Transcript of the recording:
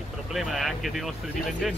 Il problema è anche dei nostri dipendenti.